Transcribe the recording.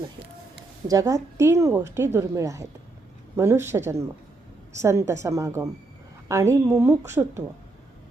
नाही. जगात तीन गोष्टी दुर्मिळ आहेत: मनुष्यजन्म, संत समागम आणि मुमुक्षुत्व.